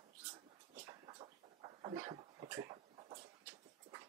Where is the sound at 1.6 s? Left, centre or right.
Centre.